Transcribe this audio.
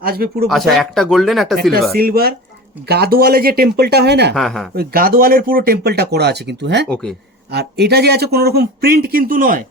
আসবে পুরো। আচ্ছা, একটা গোল্ডেন, একটা সিলভার। সিলভার। গাদোয়ালে যে টেম্পলটা হয় না, হ্যাঁ হ্যাঁ ওই গাদোয়ালের পুরো টেম্পলটা করা আছে কিন্তু। হ্যাঁ, ওকে। আর এটা যে আছে কোনো রকম প্রিন্ট কিন্তু নয়।